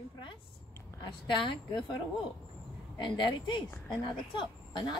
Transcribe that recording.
Press, hashtag go for a walk. And there it is, another top, another.